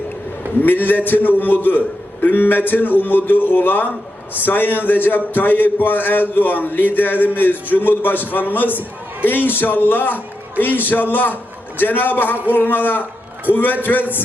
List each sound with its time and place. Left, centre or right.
0.6 s a man's voice: left